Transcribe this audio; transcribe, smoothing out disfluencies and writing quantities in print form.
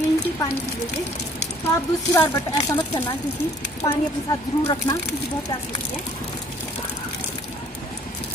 यहीं से पानी पी लेते। तो आप दूसरी बार बट ऐसा मत करना, क्योंकि पानी अपने साथ जरूर रखना, क्योंकि बहुत प्यास लगती है।